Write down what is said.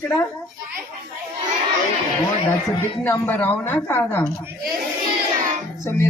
ఇక్కడ? That's big number, అవునా కాదా? సో మీరు.